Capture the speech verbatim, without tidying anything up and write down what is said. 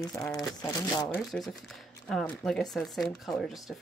These are seven dollars. There's a, um, like I said, same color, just different.